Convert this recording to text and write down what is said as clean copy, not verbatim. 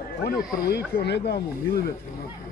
On je prolipio, ne damo milimetra.